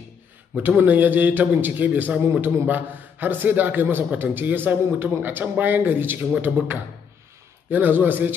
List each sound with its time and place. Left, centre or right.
0.6 s a man's voice: right